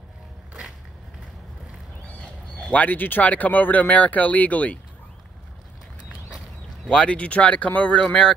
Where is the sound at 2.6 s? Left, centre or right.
Centre.